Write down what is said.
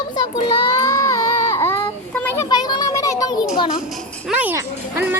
ซากุระ ทำไมฉันไปข้างหน้าไม่ได้ต้องยิงก่อนเนาะ ไม่น่ะ มัน